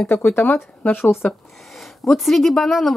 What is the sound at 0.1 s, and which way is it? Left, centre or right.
Speech, left.